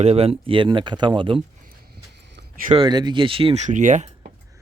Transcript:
Oraya ben yerine katamadım. Şöyle bir geçeyim şuraya.